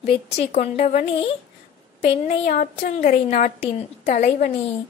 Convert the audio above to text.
வெற்றி கொண்டவனே, பெண்ணையாற்றங்கரை நாட்டின் தலைவனே.